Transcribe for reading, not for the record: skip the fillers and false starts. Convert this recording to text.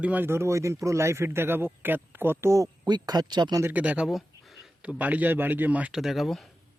মাছ ধরবো ওই দিন পুরো লাইভ হিট দেখাবো, কত কুইক খাচ্ছে আপনাদেরকে দেখাবো। তো বাড়ি যাই, বাড়ি গিয়ে মাছটা দেখাবো।